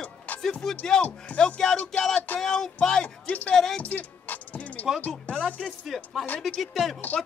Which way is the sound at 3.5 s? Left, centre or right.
Centre.